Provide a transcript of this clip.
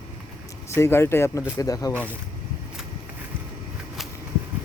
সেই গাড়িটাই আপনাদেরকে দেখাবো আমি।